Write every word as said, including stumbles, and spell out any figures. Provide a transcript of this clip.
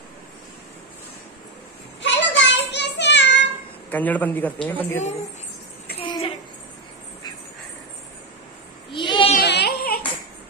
Hello guys, कैसे हैं आप? कंजड़पंदी करते हैं, बंदी करते हैं। ये।